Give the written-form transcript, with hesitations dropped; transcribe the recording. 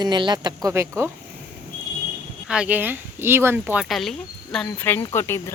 ಇದನ್ನೆಲ್ಲ ತಕ್ಕೋಬೇಕು. ಹಾಗೆ ಈ ಒಂದು ಪಾಟಲ್ಲಿ ನನ್ನ ಫ್ರೆಂಡ್ ಕೊಟ್ಟಿದ್ರು.